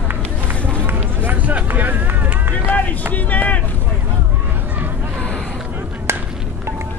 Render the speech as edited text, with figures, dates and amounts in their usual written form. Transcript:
Start us up, kid. Get ready, G-Man!